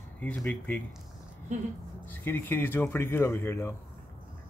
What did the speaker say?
He's a big pig. Skitty Kitty's doing pretty good over here, though.